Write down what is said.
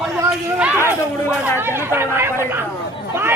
ஆட்ட விடுங்கடா, ஜனத்தை வேணா பறையிட்டோம்.